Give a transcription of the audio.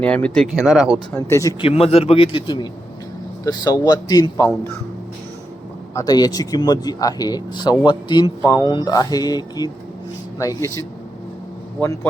आणि आम्ही ते घेणार आहोत. आणि त्याची किंमत जर बघितली तुम्ही तर 3.25 पाऊंड. आता याची किंमत जी आहे 3.25 पाऊंड आहे की नाही, याची 1.